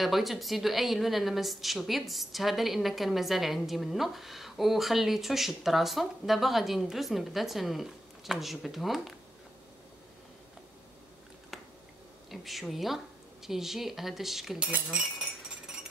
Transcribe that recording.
بغيتو تزيدوا اي لون، أنا ما زدتش البيض، زدت هذا لأن كان مازال عندي منه وخليته شد راسو. دابا غادي ندوز نبدا تنجبدهم بشوية، تيجي هذا الشكل ديالهم.